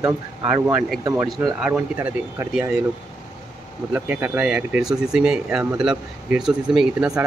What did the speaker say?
एकदम R1, एकदम original R1 की तरह कर दिया है ये लोग। मतलब क्या कर रहा है यार, 150 सीसी में, मतलब 150 सीसी में इतना सारा।